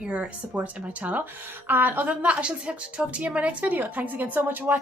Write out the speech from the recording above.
Your support in my channel. And other than that, I shall talk to you in my next video. Thanks again so much for watching.